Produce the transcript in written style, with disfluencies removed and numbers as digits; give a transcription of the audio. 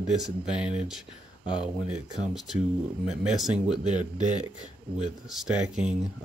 Disadvantage when it comes to messing with their deck with stacking.